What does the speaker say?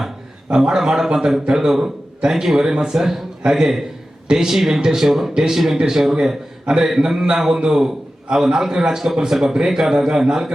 ಮಾಡಪ್ಪ ಅಂತ ತಿಳಿದವರು. Thank you very much sir. ಹಾಗೆ ಟೇಶಿ ವೆಂಕಟೇಶ್ ಅವರು, ಟೇಶಿ ವೆಂಕಟೇಶ್ ಅವ್ರಿಗೆ ಅಂದ್ರೆ ನನ್ನ ಒಂದು ಆ ನಾಲ್ಕನೇ ರಾಜ್ ಕಪ್ಪಲ್ಲಿ ಸ್ವಲ್ಪ ಬ್ರೇಕ್ ಆದಾಗ ನಾಲ್ಕನೇ.